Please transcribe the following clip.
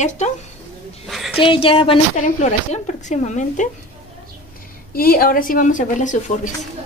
¿Cierto? Que ya van a estar en floración próximamente. Y ahora sí vamos a ver las euforbias.